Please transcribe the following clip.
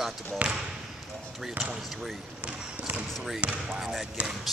Shot the ball 3 of 23 from three in that game.